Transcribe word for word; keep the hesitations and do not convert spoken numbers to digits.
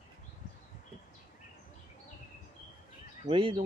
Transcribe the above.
Oui, donc.